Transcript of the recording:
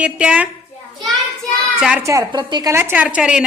त्या? चार चार. प्रत्येकाला चार चार येणार.